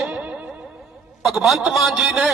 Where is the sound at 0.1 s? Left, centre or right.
Right.